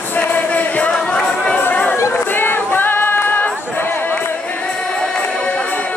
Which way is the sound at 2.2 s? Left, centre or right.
Left.